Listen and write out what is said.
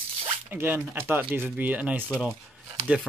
Again, I thought these would be a nice little different.